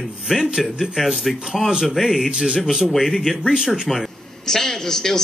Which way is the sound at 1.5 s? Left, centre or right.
Centre.